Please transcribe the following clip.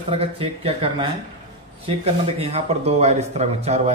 तरह का चेक क्या करना है, चेक करना देखिए यहाँ पर दो वायर इस तरह में, चार वायर।